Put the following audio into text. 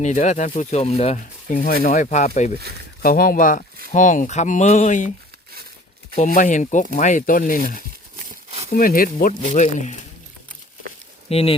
นี่เด้อท่านผู้ชมเด้อหิ่งห้อยน้อยพาไป เขาฮ้องว่าห้องคำเมย ผมมาเห็นกกไม้ต้นนี้นะ ผมเห็นเห็ดบดบ่เคยนี่ นี่นี่